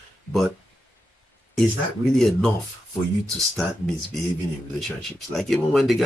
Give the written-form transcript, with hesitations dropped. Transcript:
But is that really enough for you to start misbehaving in relationships? Like, even when the guy